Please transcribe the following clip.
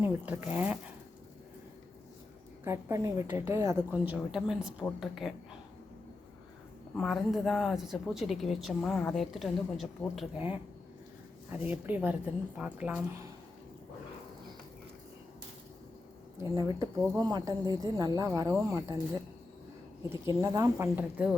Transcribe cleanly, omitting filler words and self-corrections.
விட்டுருக்கேன். கட் பண்ணி விட்டுட்டு அது கொஞ்சம் விட்டமின்ஸ் போட்டிருக்கேன். மருந்து தான் பூச்செடிக்கு வச்சோமா, அதை எடுத்துகிட்டு வந்து கொஞ்சம் போட்டிருக்கேன். அது எப்படி வருதுன்னு பார்க்கலாம். என்னை விட்டு போகவும் மாட்டேங்குது, இது நல்லா வரவும் மாட்டேங்குது. இதுக்கு என்ன தான் பண்ணுறது?